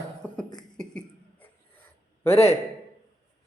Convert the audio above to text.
होय रे.